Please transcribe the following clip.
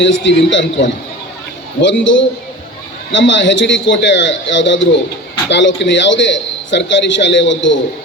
ನಿಲ್ಲಿಸ್ತೀವಿ ಅಂತ ಅನ್ಕೋಣ. ಒಂದು ನಮ್ಮ HD ಕೋಟೆ ಯಾವುದಾದ್ರೂ ತಾಲೂಕಿನ ಯಾವುದೇ ಸರ್ಕಾರಿ ಶಾಲೆ ಒಂದು.